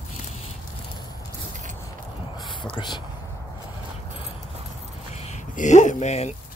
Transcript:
Fuckers. Yeah, man.